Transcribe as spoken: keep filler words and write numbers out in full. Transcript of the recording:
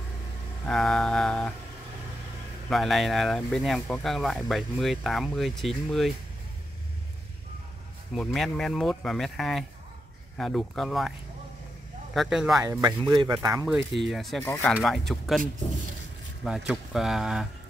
À, loại này là bên em có các loại bảy mươi, tám mươi, chín mươi, một mét, mét mốt và mét hai, à, đủ các loại. Các cái loại bảy mươi và tám mươi thì sẽ có cả loại trục cân và trục à,